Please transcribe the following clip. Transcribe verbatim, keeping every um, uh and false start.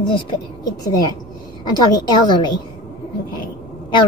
Just put, get to there. I'm talking elderly. Okay. Elderly.